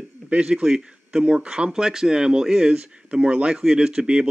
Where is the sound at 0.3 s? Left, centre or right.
Centre.